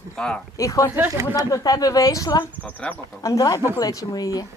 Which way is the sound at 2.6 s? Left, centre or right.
Left.